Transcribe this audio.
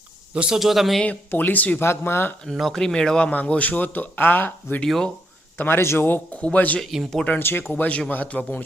દોસ્તો, જો તમે પોલીસ વિભાગમાં નોકરી મેળવવા માંગો છો તો આ વિડીયો તમારે જોવો ખૂબ જ ઇમ્પોર્ટન્ટ છે, ખૂબ જ મહત્ત્વપૂર્ણ.